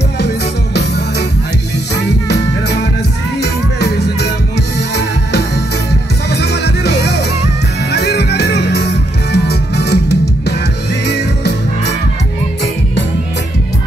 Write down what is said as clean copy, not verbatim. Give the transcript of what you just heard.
Always on my mind. I miss you and I wanna see you, baby, in the moonlight. Sama-sama Nadiru, yo. Nadiru, Nadiru. Nadiru.